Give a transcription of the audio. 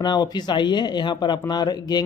अपना ऑफिस आइए, यहाँ पर अपना गैंग।